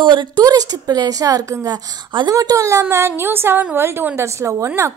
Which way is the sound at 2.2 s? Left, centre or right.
Right.